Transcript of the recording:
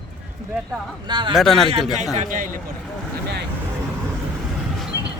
বেটা নারকেল গাছ, হ্যাঁ। আমি আইলে পরে আমি আই.